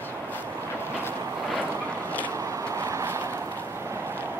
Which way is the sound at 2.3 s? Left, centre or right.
Right.